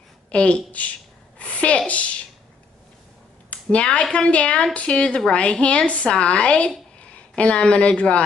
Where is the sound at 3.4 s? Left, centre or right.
Left.